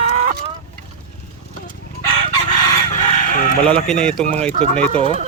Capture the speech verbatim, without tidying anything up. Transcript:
So, malalaki na itong mga itlog na ito, oh.